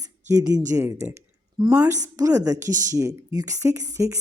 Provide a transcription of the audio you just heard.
7. evde. Mars burada kişiye yüksek seks